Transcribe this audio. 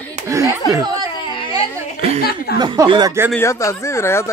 Y la Kenny ya está así, mira, ya está.